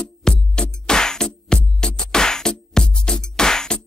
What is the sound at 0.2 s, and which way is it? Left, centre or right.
Music, centre.